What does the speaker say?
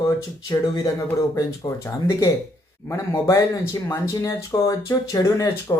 చెడు విధంగా కూడా ఉపయోగించుకోవచ్చు. అందుకే మనం మొబైల్ నుంచి మంచి నేర్చుకోవచ్చు, చెడు నేర్చుకోవచ్చు.